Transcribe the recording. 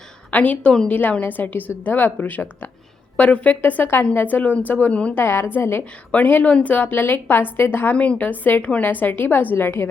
आणि तोंडी लावण्यासाठी सुद्धा वापरू शकता. परफेक्ट असं कांद्याचं लोणचं बनवून तयार झाले. पण हे लोणचं आपल्याला एक 5 ते 10 मिनटं सेट होण्यासाठी बाजूला ठेवायचं.